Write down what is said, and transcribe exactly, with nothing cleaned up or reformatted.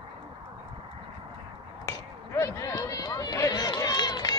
Good.